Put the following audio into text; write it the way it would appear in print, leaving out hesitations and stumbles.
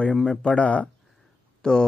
में पढ़ा तो।